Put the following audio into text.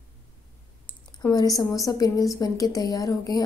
हमारे समोसा पिनव्हील्स बनके तैयार हो गए हैं।